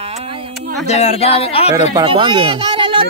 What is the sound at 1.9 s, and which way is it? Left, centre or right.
Speech, centre.